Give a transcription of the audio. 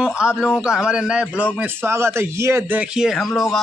आप लोगों का हमारे नए ब्लॉग में स्वागत है। ये देखिए हम लोग।